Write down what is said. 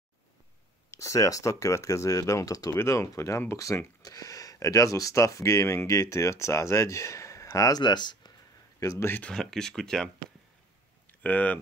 Sziasztok, következő bemutató videónk, vagy unboxing. Egy Asus TUF Gaming GT501 ház lesz. Közben itt van a kiskutyám.